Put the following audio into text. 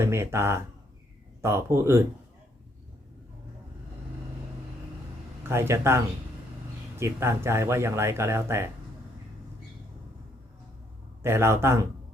เมตตา ต่อผู้อื่น ใครจะตั้ง จิตตั้งใจว่าอย่างไรก็แล้วแต่ แต่เราตั้ง